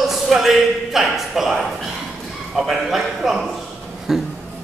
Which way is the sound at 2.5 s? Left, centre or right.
Centre.